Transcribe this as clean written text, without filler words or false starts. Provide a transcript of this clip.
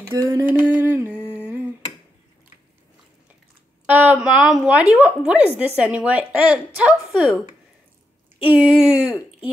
Mom, why do you want, what is this anyway? Tofu. Ew.